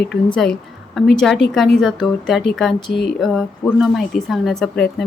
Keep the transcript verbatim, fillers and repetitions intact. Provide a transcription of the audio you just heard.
भेटून जाईल. आम्ही ज्या ठिकाणी जातो त्या ठिकाणची पूर्ण माहिती सांगण्याचा प्रयत्न.